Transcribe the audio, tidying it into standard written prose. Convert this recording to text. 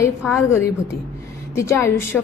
आई फार गरीब होती. तिचे आयुष्य.